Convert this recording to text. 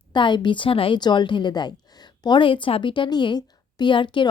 তাই বিছানায় জল ঢেলে দেয়। পরে চাবিটা নিয়ে পিয়ারকের।